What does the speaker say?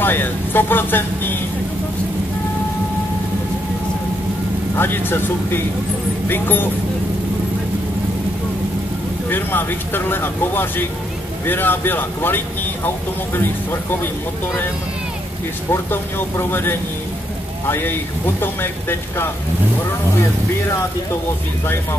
Je 100%. Hadice Suchý, Bykov. Firma Wichterle a Kovařík vyráběla kvalitní automobily s vrchovým motorem i sportovního provedení a jejich potomek teďka v Hronově sbírá tyto vozy zajímavé.